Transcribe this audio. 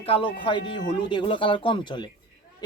কালো, খয়েরি, হলুদ এগুলো কালার কম চলে।